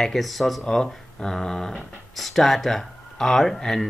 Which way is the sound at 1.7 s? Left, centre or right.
Centre.